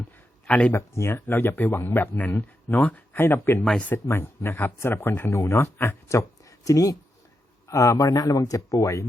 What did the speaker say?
อะไรแบบนี้เราอย่าไปหวังแบบนั้นเนาะให้เราเปลี่ยน mindset ใหม่นะครับสำหรับคนธนูเนาะอ่ะจบทีนี้ มรณะระวังเจ็บป่วย